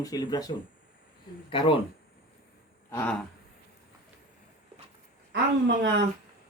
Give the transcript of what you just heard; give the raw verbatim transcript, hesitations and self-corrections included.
Selebrasyon. Karon, ah ang mga.